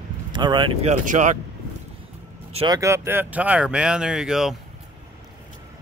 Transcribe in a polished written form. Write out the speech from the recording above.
All right, if you got a chalk, chuck up that tire, man. There you go.